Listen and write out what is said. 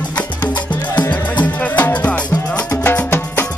Jak będzie trzeci, to daj, dobra?